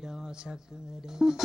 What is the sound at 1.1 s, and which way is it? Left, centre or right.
Speech, centre.